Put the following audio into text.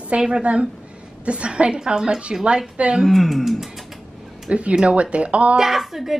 Savor them. Decide how much you like them. If you know what they are. That's a good